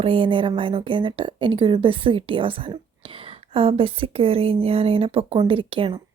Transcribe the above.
കുറേ നേരം വായി നോക്കി. എന്നിട്ട് എനിക്കൊരു ബസ് കിട്ടി അവസാനം. ആ ബസ്സിൽ കയറി ഞാനിങ്ങനെ പൊയ്ക്കൊണ്ടിരിക്കുകയാണ്.